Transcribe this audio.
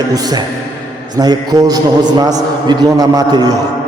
Усе, знає кожного з нас від лона матері Його.